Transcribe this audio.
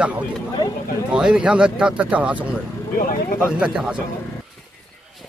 较好一点嘛。哦，因为他们在调查中了，他们在调查中。